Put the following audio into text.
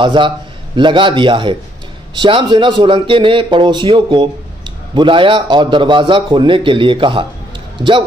दरवाज़ा लगा दिया है। श्याम सेना सोलंके ने पड़ोसियों को बुलाया और दरवाज़ा खोलने के लिए कहा। जब